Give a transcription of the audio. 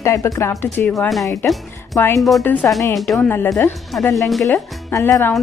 Type craft ചെയ്യുവാനായിട്ട് wine ബോട്ടിൽസാണ് ഏറ്റവും നല്ലത്. അതല്ലെങ്കിൽ നല്ല റൗണ്ട്.